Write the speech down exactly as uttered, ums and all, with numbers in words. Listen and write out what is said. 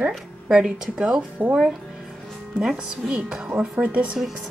Ready to go for next week or for this week's.